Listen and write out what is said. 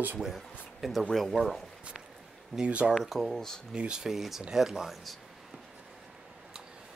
With in the real world. News articles, news feeds, and headlines.